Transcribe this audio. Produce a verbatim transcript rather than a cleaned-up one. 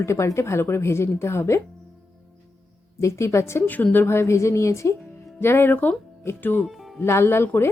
উল্টে পাল্টে ভালো করে ভেজে নিতে হবে। দেখতেই পাচ্ছেন সুন্দরভাবে ভেজে নিয়েছি। যারা এরকম একটু লাল লাল করে।